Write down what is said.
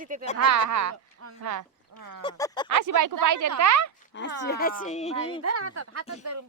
हा हा हा, अशी बायको पाहिजे का? अशी अशी. धर हातात, हातात धरून.